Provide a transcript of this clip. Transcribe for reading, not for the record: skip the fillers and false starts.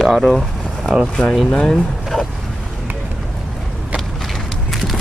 Auto out of 99.